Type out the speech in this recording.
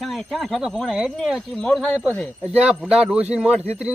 ક્યાં છો તો ભોણા હેડ ને હજી મોડું થાય પછી. જ્યાં ભૂડા ડોશી માઠ થીતરી.